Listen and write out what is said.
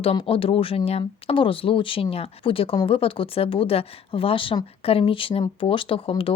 Одруження або розлучення. В будь-якому випадку це буде вашим кармічним поштовхом до